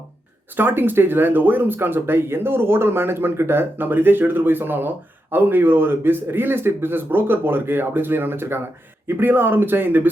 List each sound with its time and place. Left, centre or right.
0.5 s speech: right